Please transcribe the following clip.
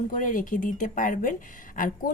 করে রেখে দিতে পারবেন। আর কোন